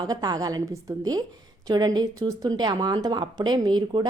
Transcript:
తాగాలనిపిస్తుంది. చూడండి, చూస్తుంటే అమాంతం అప్పుడే మీరు కూడా.